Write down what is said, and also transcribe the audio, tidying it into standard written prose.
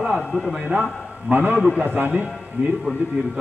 అద్భుతమైన మనోవికాసాన్ని మీరు పొంది తీరుతారు.